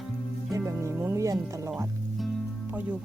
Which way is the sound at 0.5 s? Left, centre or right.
Right.